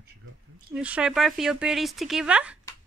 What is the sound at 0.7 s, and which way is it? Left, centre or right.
Speech, centre.